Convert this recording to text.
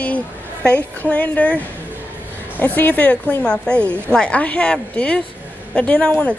Face cleanser and see if it'll clean my face. Like, I have this, but then I want to